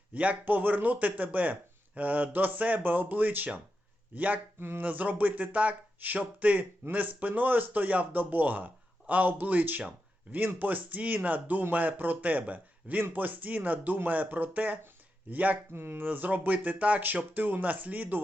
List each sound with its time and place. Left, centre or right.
0.1 s a man's voice: right
15.7 s speech: right
16.0 s a man's voice: right